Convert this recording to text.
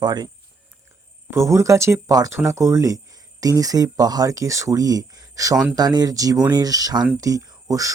পারে। প্রভুর কাছে প্রার্থনা করলে তিনি সেই পাহাড়কে সরিয়ে সন্তানের জীবনের শান্তি ও।